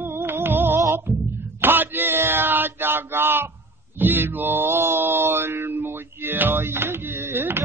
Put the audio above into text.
발에다가 이롤 무지어.